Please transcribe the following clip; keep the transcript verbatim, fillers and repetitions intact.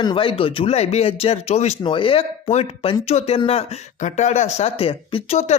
વાયદો જુલાઈ બે હજાર ચોવીસનો એક પોઈન્ટ પંચોતેરના ઘટાડા સાથે પિચોતેર.